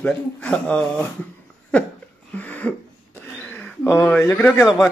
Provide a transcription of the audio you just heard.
Oh. Oh, yo creo que los